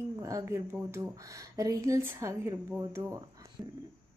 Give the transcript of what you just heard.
ಆಗಿರ್ಬೋದು, ರೀಲ್ಸ್ ಆಗಿರ್ಬೋದು.